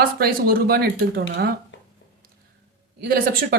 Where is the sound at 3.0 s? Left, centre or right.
Right.